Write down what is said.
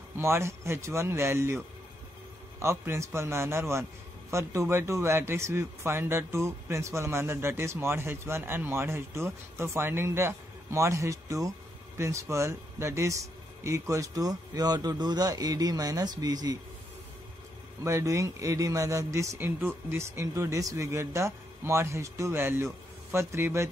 Mod H1 value of principal minor 1. For 2 by 2 matrix we find the two principal minor, that is mod H1 and mod H2. So finding the mod H2 principal, that is equals to, we have to do the AD minus BC. By doing AD minus this into this into this, we get the mod H2 value. For 3 by